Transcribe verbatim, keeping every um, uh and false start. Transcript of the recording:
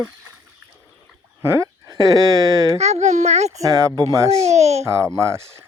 হ্যাঁ হ্যাঁ আব্বু মাছ। হ্যাঁ, মাছ।